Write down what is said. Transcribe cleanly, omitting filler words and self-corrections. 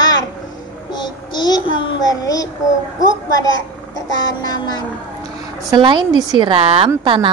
Miki memberi pupuk pada tanaman. Selain disiram, tanaman.